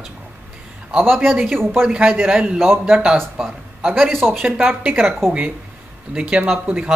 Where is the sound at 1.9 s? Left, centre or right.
Centre.